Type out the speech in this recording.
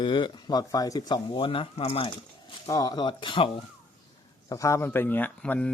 หลอดไฟ 12 โวลต์นะ มาใหม่ ก็หลอดเก่า สภาพมันเป็นเงี้ย มัน